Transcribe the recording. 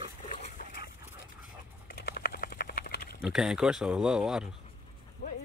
No Cane Corso love water. What?